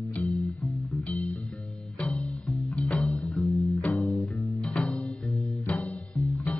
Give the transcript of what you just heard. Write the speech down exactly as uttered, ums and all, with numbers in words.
(no speech)